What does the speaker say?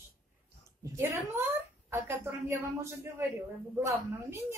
И Ренуар, о котором я вам уже говорила, в главном меню.